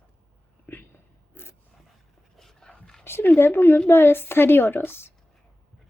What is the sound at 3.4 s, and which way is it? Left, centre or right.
A woman's voice, left.